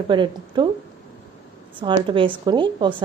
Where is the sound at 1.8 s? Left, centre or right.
Right.